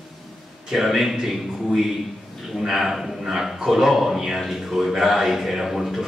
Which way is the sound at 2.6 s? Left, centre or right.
Centre.